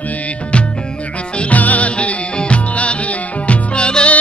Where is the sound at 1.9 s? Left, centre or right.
Left.